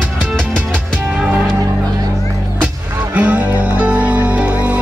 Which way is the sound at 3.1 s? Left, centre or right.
Centre.